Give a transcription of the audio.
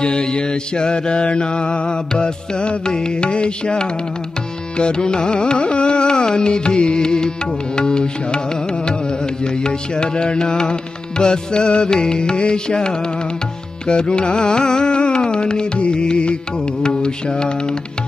ಜಯ ಶರಣ ಬಸವೇಶ ಕರುಣಾನಿಧಿ ಕೋಶ. ಜಯ ಶರಣ ಬಸವೇಶ ಕರುಣಾನಿಧಿ ಕೋಶ.